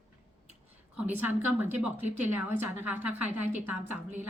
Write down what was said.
ของดิฉันก็เหมือนที่บอกคลิปที่แล้วอาจารย์นะคะ ถ้าใครได้ติดตามสาวลี